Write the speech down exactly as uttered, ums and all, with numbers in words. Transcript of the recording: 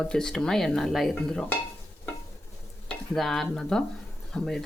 வச்சிட்டோம்னா எண்ணெய் நல்லா இருந்துடும். இது ஆறுனதும் நம்ம எடுத்து.